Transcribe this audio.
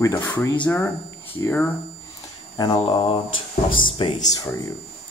With a freezer here and a lot of space for you.